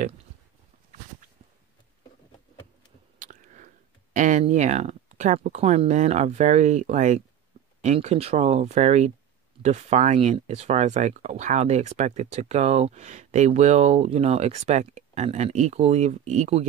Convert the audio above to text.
And yeah, Capricorn men are very like in control, very defiant as far as like how they expect it to go. They will, you know, expect an equal.